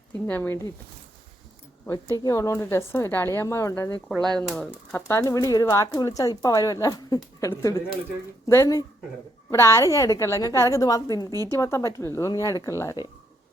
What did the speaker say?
തിന്നാൻ വേണ്ടിയിട്ട്. ഒറ്റയ്ക്ക് ഉള്ളതുകൊണ്ട് രസമില്ല. അളിയന്മാരുണ്ടായിരുന്നെങ്കിൽ കൊള്ളായിരുന്നു. ഹത്താന് വിളി, ഒരു വാക്ക് വിളിച്ചാൽ ഇപ്പം വരുമല്ല എടുത്തെടുത്ത്. ഇതന്നെ ഇവിടെ ആരും ഞാൻ എടുക്കണില്ല. നിങ്ങൾക്ക് ആർക്കും ഇത് മാത്രം തീറ്റി മാത്രം പറ്റില്ലല്ലോ. അതൊന്നും ഞാൻ എടുക്കണില്ല ആരെയും.